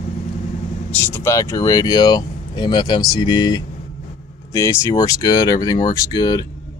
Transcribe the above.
It's just the factory radio, AM/FM CD. The AC works good, everything works good.